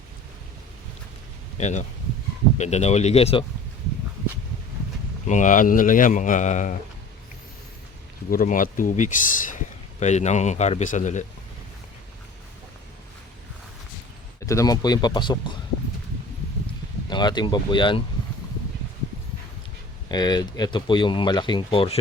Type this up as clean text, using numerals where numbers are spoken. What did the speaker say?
Yan oh. Ganda na uli guys oh. Mga ano na lang yan, mga siguro mga 2 weeks pwede nang harvest ulit. Ito naman po yung papasok ng ating babuyan. Eh, ito po yung malaking portion.